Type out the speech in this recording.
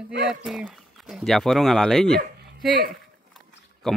Ya fueron a la leña. Sí.